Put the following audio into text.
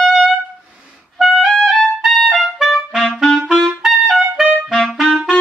(no speech)